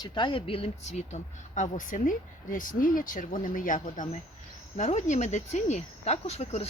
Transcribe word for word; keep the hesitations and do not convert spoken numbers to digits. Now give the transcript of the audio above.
Цвітає білим цвітом, а восени рясніє червоними ягодами. В народній медицині також використовують.